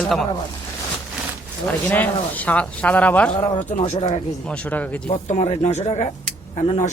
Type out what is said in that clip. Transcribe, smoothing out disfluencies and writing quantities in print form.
তামা। আর এখানে সাদা রাবার। সাদা রাবার হচ্ছে 900 টাকা কেজি। 900 টাকা কেজি। বর্তমান রেট 900 টাকা। আমরা 900।